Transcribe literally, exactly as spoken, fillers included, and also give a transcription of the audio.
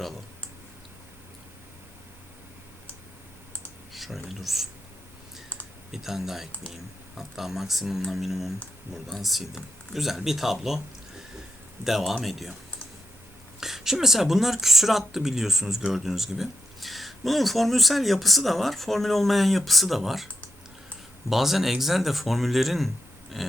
Alalım. Şöyle dursun. Bir tane daha ekleyeyim. Hatta maksimumla minimum buradan sildim. Güzel bir tablo devam ediyor. Şimdi mesela bunlar küsuratlı biliyorsunuz, gördüğünüz gibi. Bunun formülsel yapısı da var, formül olmayan yapısı da var. Bazen Excel'de formüllerin